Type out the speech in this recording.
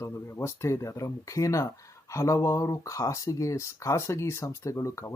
ಒಂದು ವ್ಯವಸ್ಥೆ ಇದೆ. ಅದರ ಮುಖೇನ ಹಲವಾರು ಖಾಸಗಿ ಸಂಸ್ಥೆಗಳು.